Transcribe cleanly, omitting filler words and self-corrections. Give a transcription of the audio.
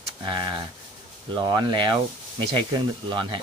ร้อนแล้วไม่ใช่เครื่องร้อนฮะ